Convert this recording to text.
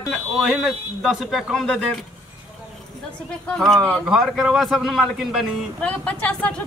ओही में 10 रुपया कम दे देब। 10 रुपये कम। हाँ, घर के रउआ सब न मालकिन बनी। 50-60।